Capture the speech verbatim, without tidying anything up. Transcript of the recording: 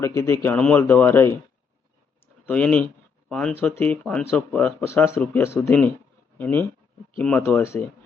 આપણે કીધી કે અણમોલ દવા રહી, તો એની પાંચસોથી પાંચસો પચાસ રૂપિયા સુધીની એની કિંમત હોય છે.